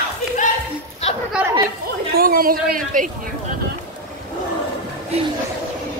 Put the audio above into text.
I forgot I had voice. Full almost ran. Thank you.